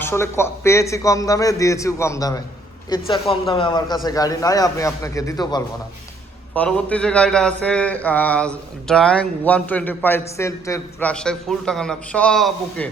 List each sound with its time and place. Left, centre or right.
0.0 s a man's voice: centre
6.5 s speech: centre